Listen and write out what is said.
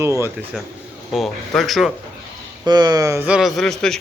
О, так що зараз решточки.